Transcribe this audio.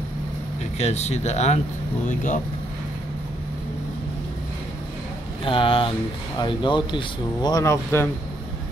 You can see the ant moving up, and I noticed one of them.